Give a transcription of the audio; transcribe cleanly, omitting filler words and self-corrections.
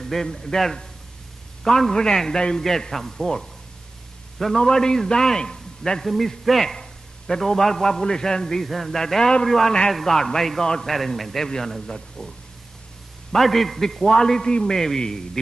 Then they are confident they will get some food. So nobody is dying. That's a mistake. That overpopulation, this and that, everyone has got, by God's arrangement, everyone has got food. But the quality may be